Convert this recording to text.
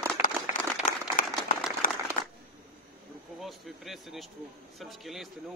Rukovodstvu i predsedništvu Srpske liste na